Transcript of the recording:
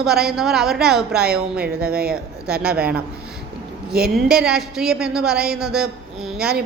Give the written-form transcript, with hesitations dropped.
പറയുന്നവർ അവരുടെ അഭിപ്രായവും എഴുതുക തന്നെ വേണം. എന്റെ രാഷ്ട്രീയം എന്ന് പറയുന്നത് ഞാൻ.